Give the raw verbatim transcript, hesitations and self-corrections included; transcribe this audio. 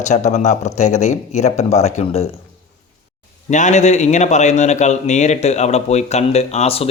വെള്ളച്ചാട്ടമെന്ന പ്രത്യേകതയും ഇരപ്പൻപാറയ്ക്കുണ്ട്. ഞാനിത് ഇങ്ങനെ പറയുന്നതിനേക്കാൾ നേരിട്ട് അവിടെ പോയി കണ്ട് ആസ്വദി.